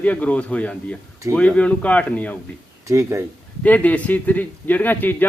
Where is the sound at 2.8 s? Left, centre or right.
Right.